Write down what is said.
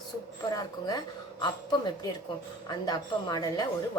சூப்பராக இருக்குங்க. அப்பம் எப்படி இருக்கும், அந்த அப்பம் மாடலில் ஒரு.